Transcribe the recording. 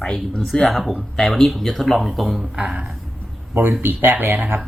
ไปอยู่บนเสื้อครับผม แต่วันนี้ผมจะทดลองอยู่ตรง บริเวณปีกแรกแล้วนะครับ